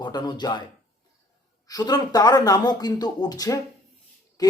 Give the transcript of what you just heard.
ঘটানো যায়। সুতরাং তার নামও কিন্তু উঠছে। কে?